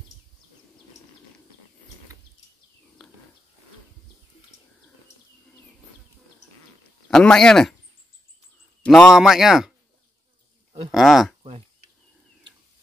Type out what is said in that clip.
Ăn mạnh này. No mạnh à. À.